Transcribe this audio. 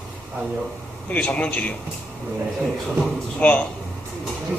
아니요. 근데 왜 장난질이야? 네. 봐.